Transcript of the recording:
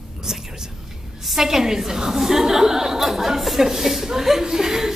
Second reason. Second reason.